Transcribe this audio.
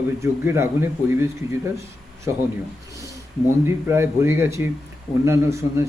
তবে যজ্ঞের আগুনে পরিবেশ কিছুটা সহনীয়। মন্দির প্রায় ভরে গেছে। অন্যান্য সন্ন্যাসী।